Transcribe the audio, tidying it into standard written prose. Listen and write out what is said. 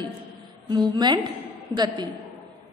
Movement गति।